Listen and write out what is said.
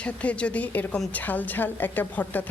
সাথে যদি এরকম ঝাল ঝাল একটা ভর্তা।